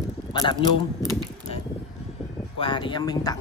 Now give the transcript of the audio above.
Bàn đạp nhôm. Đấy. Quà thì em mình tặng.